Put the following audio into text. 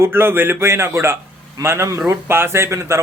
రూట్లో వెళ్ళిపోయినా కూడా మనం రూట్ పాస్ అయిపోయిన తర్వాత.